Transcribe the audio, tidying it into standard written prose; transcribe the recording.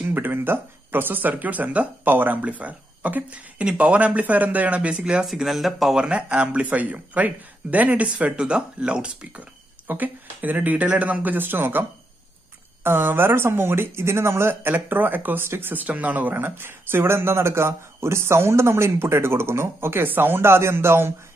Between the process circuits and the power amplifier. Okay, ഇനി power amplifier എന്താ ചെയ്യണം? Basically ആ സിഗ്നലിന്റെ പവറിനെ ആംപ്ലിഫൈ ചെയ്യും, right? Then it is fed to the loud speaker. Okay, ഇതിന്റെ ഡീറ്റെയിൽ ആയിട്ട് നമുക്ക് ജസ്റ്റ് നോക്കാം. വേറൊരു സംഭവം കൂടി, ഇതിന് നമ്മൾ electro acoustic system എന്നാണ് പറയുന്നത്. സോ ഇവിടെ എന്താ നടക്കുക? ഒരു സൗണ്ട് നമ്മൾ ഇൻപുട്ട് ആയിട്ട് കൊടുക്കുന്നു. ഓക്കെ, സൗണ്ട് ആദ്യം എന്താവും?